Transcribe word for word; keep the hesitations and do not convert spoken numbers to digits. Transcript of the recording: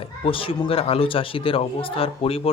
পশ্চিমবঙ্গের আলু চাষিদের অবস্থার পরিবর্তন।